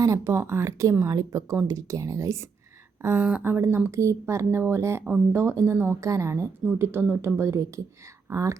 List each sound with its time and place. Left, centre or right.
0.0 s speech: right
0.3 s speech: right
1.1 s speech: right
3.4 s speech: right
6.0 s speech: right
6.7 s speech: right
8.3 s speech: right